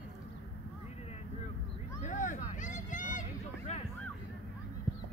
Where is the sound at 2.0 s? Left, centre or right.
Left.